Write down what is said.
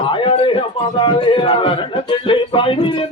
தாயாரே அம்மாதாரே. பாய்.